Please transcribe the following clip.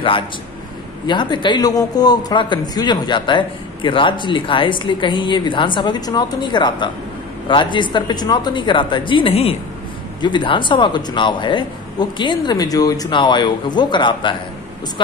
राज्य। यहाँ पे कई लोगों को थोड़ा कंफ्यूजन हो जाता है कि राज्य लिखा है इसलिए कहीं ये विधानसभा के चुनाव तो नहीं कराता, राज्य स्तर पे चुनाव तो नहीं कराता। जी नहीं, जो विधानसभा का चुनाव है वो केंद्र में जो चुनाव आयोग है वो कराता है, उसका।